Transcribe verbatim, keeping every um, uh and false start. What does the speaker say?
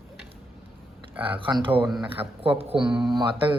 Control นะครับ ควบคุมมอเตอร์